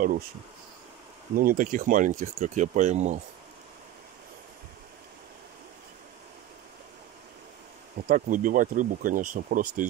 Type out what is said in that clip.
Хорошие. Но не таких маленьких, как я поймал. Вот так выбивать рыбу, конечно, просто из